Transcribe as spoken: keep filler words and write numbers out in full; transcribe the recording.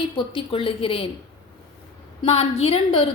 பொத்திக் கொள்ளுகிறேன். நான் இரண்டொரு.